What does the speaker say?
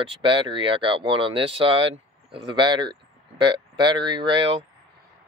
Battery, I got one on this side of the battery rail.